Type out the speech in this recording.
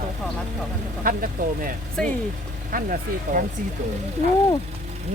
ตัวขอมัดขอพัน พันจักโตแม่ สี่ พันละสี่โต พันสี่ตัว งู